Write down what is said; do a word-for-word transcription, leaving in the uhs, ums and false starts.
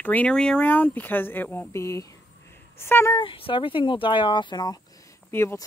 Greenery around because it won't be summer, so everything will die off and I'll be able to.